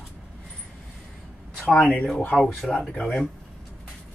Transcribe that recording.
Tiny little holes for that to go in.